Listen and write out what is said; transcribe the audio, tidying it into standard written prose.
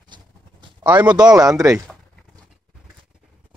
Ajmo dole, Andrej.